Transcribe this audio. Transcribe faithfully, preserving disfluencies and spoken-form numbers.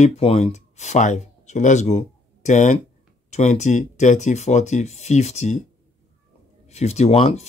point five. So let's go ten, twenty, thirty, forty, fifty, fifty-one.